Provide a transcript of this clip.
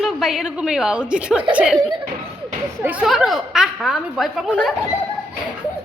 লোক ভাই এরকমই হওয়া উচিত হচ্ছে। সরো, আহা, আমি ভয় পাবো না।